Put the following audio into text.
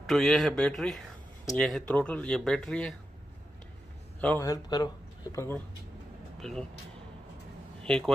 तो ये है बैटरी, ये है थ्रोटल, ये बैटरी है। आओ हेल्प करो, ये पकड़ो। एक।